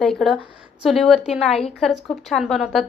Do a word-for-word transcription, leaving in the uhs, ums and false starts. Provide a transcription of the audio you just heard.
इकडं चुलीवरती ना आई खरंच खूप छान बनवतात.